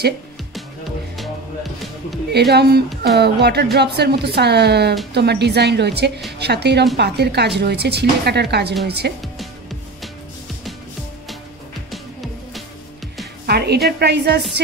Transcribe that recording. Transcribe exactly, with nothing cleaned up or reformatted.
এরম ওয়াটার ড্রপসের মতো তোমার ডিজাইন রয়েছে, সাথে এরম পাতের কাজ রয়েছে, ছিলে কাটার কাজ রয়েছে। আর এটার প্রাইস আসছে।